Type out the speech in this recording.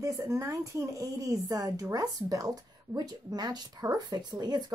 This 1980s dress belt, which matched perfectly. It's